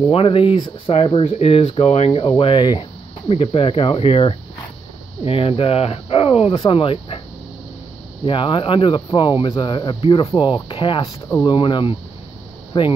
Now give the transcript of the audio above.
One of these Cybers is going away. Let me get back out here. And, oh, the sunlight. Yeah, under the foam is a beautiful cast aluminum thing.